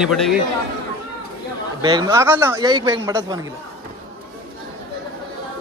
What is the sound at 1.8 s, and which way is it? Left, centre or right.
Speech, centre.